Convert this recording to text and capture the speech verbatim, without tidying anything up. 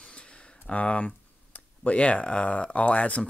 Um, but yeah, uh, I'll add some